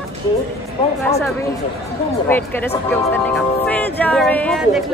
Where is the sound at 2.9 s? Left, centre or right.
Centre.